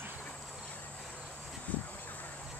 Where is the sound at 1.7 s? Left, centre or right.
Left.